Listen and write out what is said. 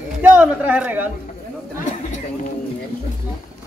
Yo no traje regalo. No tengo un extra.